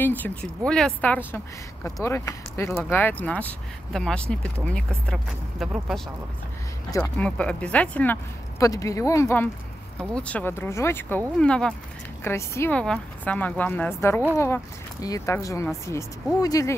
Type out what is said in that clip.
Меньшим, чуть более старшим, который предлагает наш домашний питомник Остропол. Добро пожаловать. Идем, мы обязательно подберем вам лучшего дружочка, умного, красивого, самое главное, здорового. И также у нас есть пудели.